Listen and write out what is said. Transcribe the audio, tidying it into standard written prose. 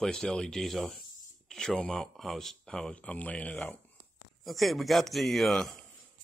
Place the LEDs, I'll show them out how I'm laying it out. Okay, we got the